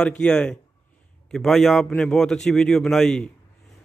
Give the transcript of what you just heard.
किया है कि भाई आपने बहुत अच्छी वीडियो बनाई।